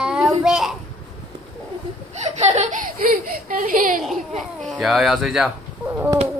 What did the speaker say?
瑶瑶睡觉。